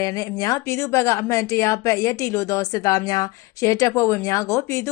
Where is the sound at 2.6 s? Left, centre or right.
Left.